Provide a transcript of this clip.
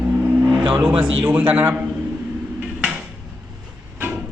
เจาะรูมา4รูเหมือนกันนะครับ